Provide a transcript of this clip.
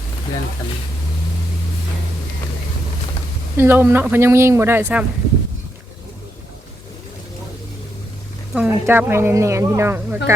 เพื่อนกัน ลมเนาะเพิ่นยังยิงบ่ได้ซ้ำต้องจับให้แน่นๆพี่น้องแล้วก